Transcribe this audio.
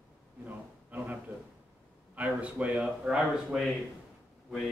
You know, I don't have to iris way up or iris way, way.